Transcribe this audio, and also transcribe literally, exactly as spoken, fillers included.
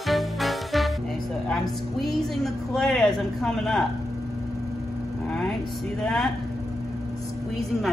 Okay, so I'm squeezing the clay as I'm coming up. All right, see that? Squeezing my